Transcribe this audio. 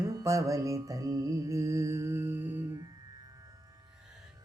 పవలి తల్లి.